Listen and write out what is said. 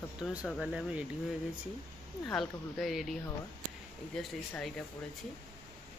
সপ্তমীর সকালে আমি রেডি হয়ে গেছি, হালকা ফুলকায় রেডি হওয়া। এই জাস্ট এই শাড়িটা পরেছি।